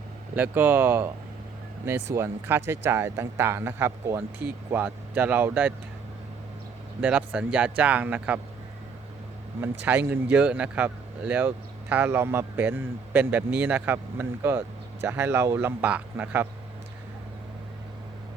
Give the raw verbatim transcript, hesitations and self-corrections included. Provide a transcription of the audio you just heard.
แล้วก็ ในส่วนค่าใช้จ่ายต่างๆนะครับ ก่อนที่กว่าจะเราได้ ได้รับสัญญาจ้างนะครับ มันใช้เงินเยอะนะครับ แล้วถ้าเรามาเป็นเป็นแบบนี้นะครับ มันก็จะให้เราลำบากนะครับ